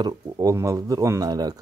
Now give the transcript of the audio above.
Olmalıdır onunla alakalı.